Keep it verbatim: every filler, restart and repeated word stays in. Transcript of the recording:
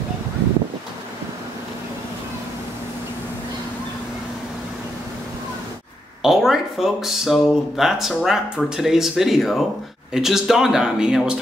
All right, folks, so that's a wrap for today's video. It just dawned on me, I was